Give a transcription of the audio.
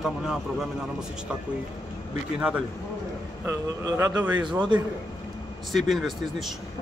Tamo nema problema i nadamo se da će tako i biti i nadalje. Radove izvodi? Sib Invest iz Niša.